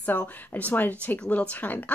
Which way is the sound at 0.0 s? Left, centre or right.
Left.